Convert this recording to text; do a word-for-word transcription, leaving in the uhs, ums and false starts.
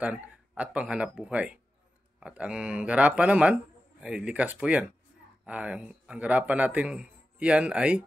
At panghanap buhay. At ang garapa naman ay likas po yan. Ang, ang garapa natin yan ay